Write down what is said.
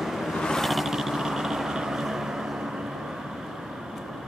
(no speech)